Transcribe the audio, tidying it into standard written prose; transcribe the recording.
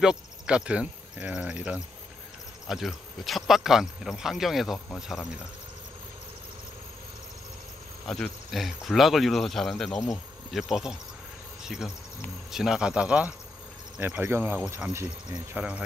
벽 같은 이런 아주 척박한 이런 환경에서 자랍니다. 아주 군락을 이루어서 자라는데 너무 예뻐서 지금 지나가다가 발견을 하고 잠시 촬영을.